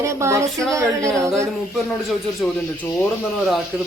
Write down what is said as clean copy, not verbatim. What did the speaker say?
ഭക്ഷണം കഴിക്കണ, അതായത് മൂപ്പറിനോട് ചോദിച്ചൊരു ചോദ്യമുണ്ട്, ചോറ് എന്ന് പറഞ്ഞ ഒരാൾക്ക്.